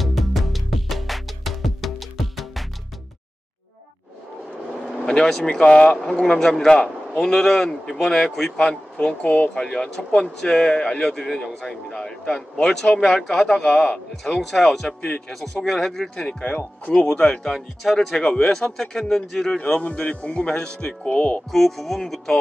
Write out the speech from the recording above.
안녕하십니까, 한국남자입니다. 오늘은 이번에 구입한 브롱코 관련 첫 번째 알려드리는 영상입니다. 일단 뭘 처음에 할까 하다가 자동차에 어차피 계속 소개를 해드릴 테니까요. 그거보다 일단 이 차를 제가 왜 선택했는지를 여러분들이 궁금해 하실 수도 있고 그 부분부터